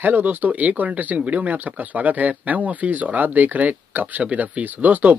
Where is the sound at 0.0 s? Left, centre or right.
Right.